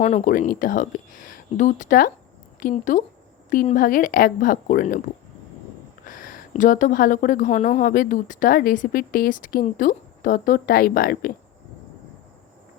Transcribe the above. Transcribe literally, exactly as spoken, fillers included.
ঘন করে নিতে হবে। দুধটা কিন্তু তিন ভাগের এক ভাগ করে নেব। যত ভালো করে ঘন হবে দুধটা, রেসিপির টেস্ট কিন্তু ততটাই বাড়বে।